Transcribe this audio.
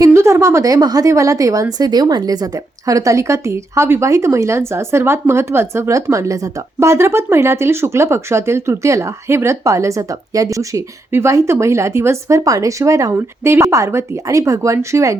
हिंदू धर्मामध्ये महादेवाला देवांचे देव मानले जाते. हरतालिका तीज हा विवाहित महिलांचा सर्वात महत्त्वाचं व्रत मानलं जातं. भाद्रपद महिन्यातील शुक्ल पक्षातील तृतीयेला हे व्रत पाळलं जातं. या दिवशी विवाहित महिला दिवसभर पाण्याशिवाय राहून देवी पार्वती आणि भगवान शिव.